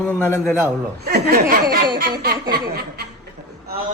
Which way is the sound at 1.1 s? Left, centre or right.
Right.